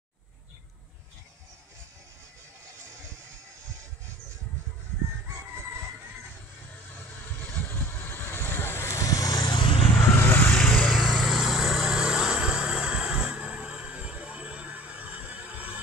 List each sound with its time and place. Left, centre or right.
7.4 s vehicle: left
9.4 s vehicle: left
9.9 s vehicle: left
10.4 s vehicle: centre